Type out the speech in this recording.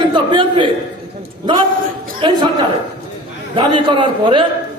কিন্তু BNP, not এই সরকারের দাবি করার পরে।